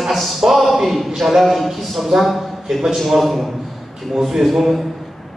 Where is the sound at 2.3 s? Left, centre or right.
Centre.